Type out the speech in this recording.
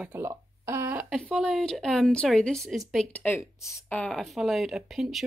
Like a lot. I followed, sorry, this is baked oats. I followed a pinch.